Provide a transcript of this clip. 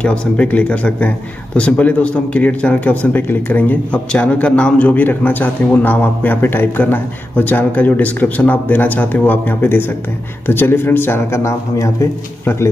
के ऑप्शन पे क्लिक कर सकते हैं। तो सिंपली दोस्तों हम क्रिएट चैनल के ऑप्शन पे क्लिक करेंगे। अब चैनल का नाम जो भी रखना चाहते हैं वो नाम आपको यहाँ पे टाइप करना है और चैनल का जो डिस्क्रिप्शन आप देना चाहते हैं वो आप यहाँ पे दे सकते हैं। तो चलिए फ्रेंड्स, चैनल का नाम हम यहाँ पे रख लेते हैं।